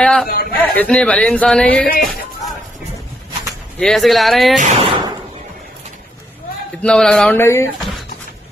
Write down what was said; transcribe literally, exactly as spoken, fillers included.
इतने भले इंसान है ये, ये ऐसे खिला रहे हैं। इतना बड़ा ग्राउंड है ये।